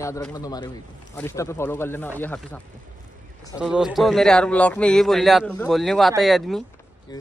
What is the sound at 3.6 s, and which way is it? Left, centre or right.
A man's voice, centre.